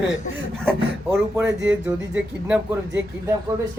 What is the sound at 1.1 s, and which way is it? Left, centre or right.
Speech, centre.